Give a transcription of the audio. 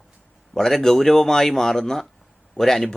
വളരെ ഗൗരവമായി മാറുന്ന ഒരനുഭവം.